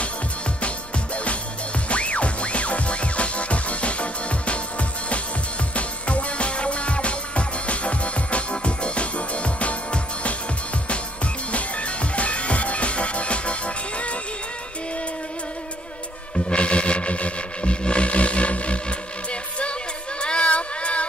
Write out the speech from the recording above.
There's something out.